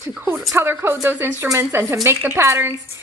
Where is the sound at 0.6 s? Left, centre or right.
Right.